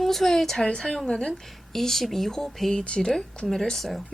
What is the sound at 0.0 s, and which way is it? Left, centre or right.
A woman's voice, centre.